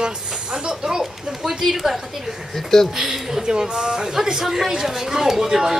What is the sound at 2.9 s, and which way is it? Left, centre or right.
Speech, centre.